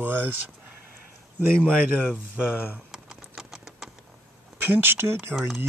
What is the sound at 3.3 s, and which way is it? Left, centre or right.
Typing, centre.